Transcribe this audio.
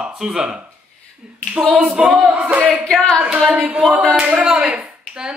Сузана. Бум, бум, среќата ни подари. Прва бев.